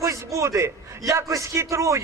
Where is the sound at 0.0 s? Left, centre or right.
Right.